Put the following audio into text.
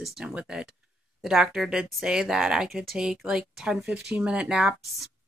With it. The doctor did say that I could take like 10, 15 minute naps.